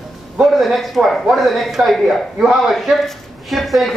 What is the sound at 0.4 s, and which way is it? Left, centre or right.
Speech, centre.